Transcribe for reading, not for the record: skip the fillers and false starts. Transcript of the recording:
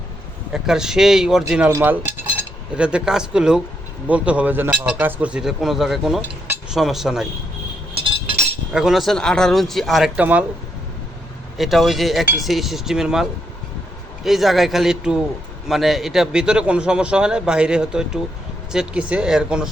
একবার সেই অরিজিনাল মাল। এটাতে কাজ করলেও বলতে হবে যে না, কাজ করছি, এটা কোনো জায়গায় কোনো সমস্যা নাই। এখন আছেন 18 ইঞ্চি আরেকটা মাল, এটা ওই যে একই সেই সিস্টেমের মাল। এই জায়গায় খালি একটু মানে এটা ভিতরে কোনো সমস্যা হয় না, বাইরে হয়তো একটু চেটকিছে, এর কোনো।